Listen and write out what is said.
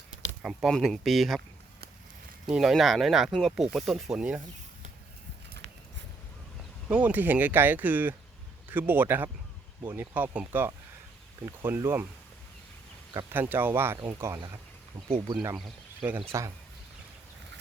ขามป้อม1 ปีครับ นี่น้อยหนาน้อยหนาเพิ่งมาปลูกเมื่อต้นฝนนี้นะครับ นู่นที่เห็นไกลๆก็คือโบสถ์นะครับ โบสถ์นี้พ่อผมก็ เป็นคนร่วม กับท่านเจ้าอาวาสองค์ก่อนนะครับหลวงปู่บุญนำครับช่วยกันสร้าง